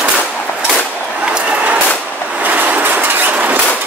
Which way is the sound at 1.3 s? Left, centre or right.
Right.